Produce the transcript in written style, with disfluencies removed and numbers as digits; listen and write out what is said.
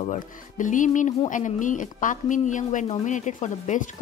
Award. The Lee Min Ho and Park Min Young were nominated for the Best